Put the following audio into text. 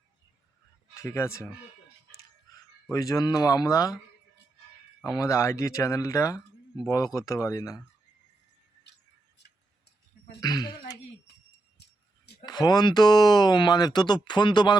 ঠিক আছে? ওই জন্য আমরা আমাদের আইডি চ্যানেলটা বড় করতে পারি না। ফোন তো মানে তো ফোন তো মানে।